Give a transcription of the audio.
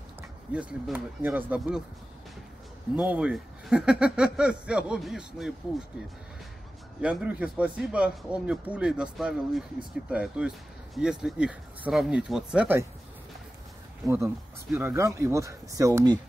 Если бы не раздобыл новые Xiaomi-шные пушки. И Андрюхе спасибо, он мне пулей доставил их из Китая. То есть, если их сравнить вот с этой, вот он, Спироган, и вот Xiaomi.